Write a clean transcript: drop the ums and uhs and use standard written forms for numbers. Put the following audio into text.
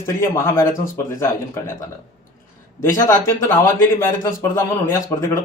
स्तरीय महामॅरेथॉन स्पर्धेचं आयोजन करण्यात आलं. देशात अत्यंत नावाजलेली मॅरेथॉन स्पर्धा म्हणून या स्पर्धेकडे.